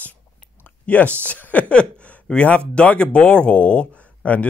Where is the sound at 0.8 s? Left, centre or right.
Left.